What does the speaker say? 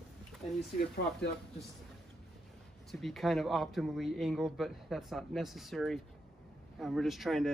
And you see they're propped up just to be kind of optimally angled, but that's not necessary. We're just trying to